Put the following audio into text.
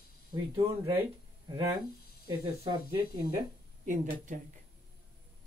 We don't write Ram as a subject in the tag.